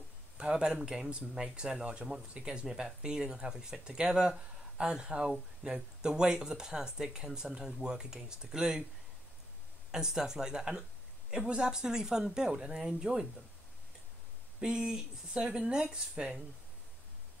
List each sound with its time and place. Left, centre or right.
0.4 s speech: right
9.8 s speech: centre
14.6 s speech: centre